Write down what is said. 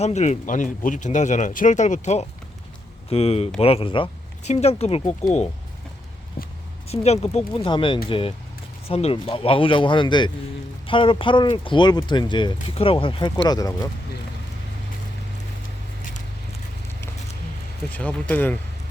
사람들 많이 모집된다 하잖아요. 7월 달부터 그 뭐라 그러더라? 팀장급을 뽑고 팀장급 뽑은 다음에 이제 사람들 막 와구자구 하는데 8월 9월부터 이제 피크라고 할 거라더라고요. 네. 제가 볼 때는.